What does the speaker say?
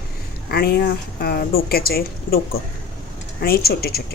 आणि डोक्याचे डोकं आणि छोटे छोटे.